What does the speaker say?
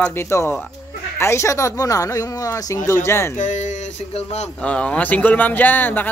Dito. Ay, shoutout mo na, ano, yung mga single dyan. Kay single mom. Oh, mga single mom dyan. Baka